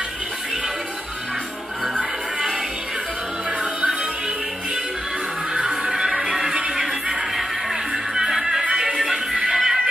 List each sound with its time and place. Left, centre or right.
5.5 s music: centre